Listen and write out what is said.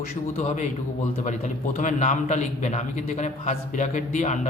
বশীভূত হবে, এইটুকু বলতে পারি। তাহলে প্রথমে নামটা লিখবেন, আমি কিন্তু এখানে ফার্স্ট ব্র্যাকেট দিয়ে আন্ডার।